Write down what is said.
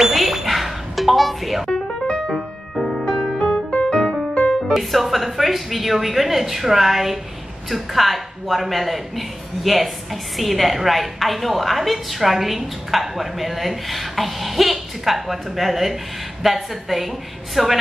Worth it or fail. So for the first video, we're gonna try to cut watermelon. Yes, I say that right. I know, I've been struggling to cut watermelon. I hate to cut watermelon. That's the thing. So when